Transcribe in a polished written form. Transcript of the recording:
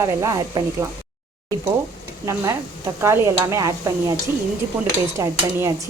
எல்லாம் ஆட் பண்ணிக்கலாம். இப்போது நம்ம தக்காளி எல்லாமே ஆட் பண்ணியாச்சு. இஞ்சி பூண்டு பேஸ்ட் ஆட் பண்ணியாச்சு.